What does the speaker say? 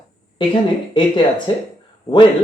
এখানে এতে আছে ওয়েল।